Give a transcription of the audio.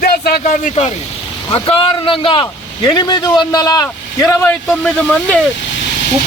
విద్యాశాఖ అధికారి అకారణంగా 829 మంది.